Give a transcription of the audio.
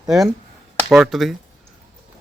দেখেন। পরেরটা দেখি।